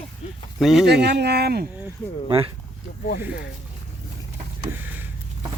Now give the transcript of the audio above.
นี่ มีแต่งามงาม มา